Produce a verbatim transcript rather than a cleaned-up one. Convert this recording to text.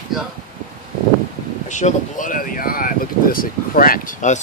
I show the blood out of the eye. Look at this, it cracked. I